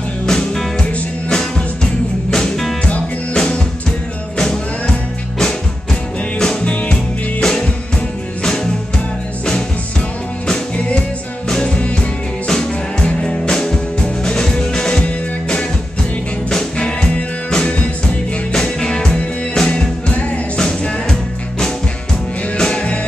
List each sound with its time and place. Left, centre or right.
0.3 s music: centre
2.3 s music: centre
3.3 s music: left
10.4 s music: left
19.7 s music: left